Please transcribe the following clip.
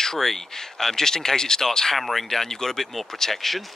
Tree, just in case it starts hammering down, you've got a bit more protection.